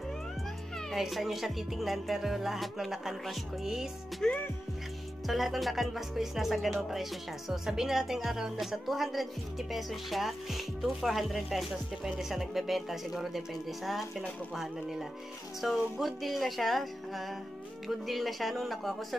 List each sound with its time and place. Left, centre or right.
0.9 s speech: centre
4.2 s music: centre
5.2 s speech: centre
17.8 s speech: centre